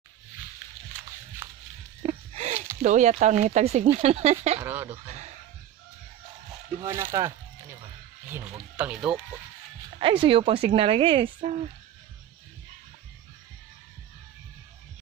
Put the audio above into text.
Duya taon ngitag signal. Aro duha. Duha na ka. Ano ba? Ay, wag tang ido. Ay, suyo pang signal lagi. Sa.